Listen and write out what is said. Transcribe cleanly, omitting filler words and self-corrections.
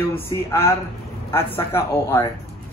Yung CR at saka OR.